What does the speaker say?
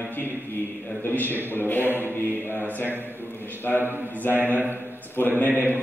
Utility, дали ще е колело или всякакви други неща, дизайна, според мен е.